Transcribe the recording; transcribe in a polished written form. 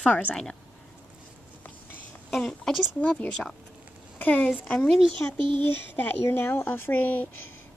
Far as I know. And I just love your shop because I'm really happy that you're now offering.